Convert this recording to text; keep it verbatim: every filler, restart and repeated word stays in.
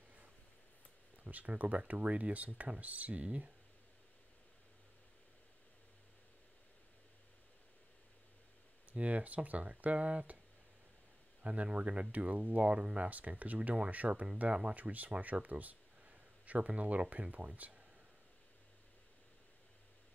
I'm just gonna go back to radius and kinda see. Yeah, something like that. And then we're gonna do a lot of masking 'cause we don't wanna sharpen that much. We just wanna sharpen those, sharpen the little pinpoints.